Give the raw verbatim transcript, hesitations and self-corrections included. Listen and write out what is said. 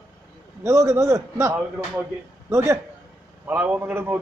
ഇങ്ങ് നോക്ക് നോക്ക്, എന്നാ നോക്കി നോക്കിയേ. വളവൊന്നും ഇങ്ങോട്ട് നോക്കി.